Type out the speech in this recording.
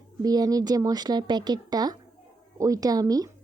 বিরিয়ানির যে মশলার প্যাকেটটা, ওইটা আমি।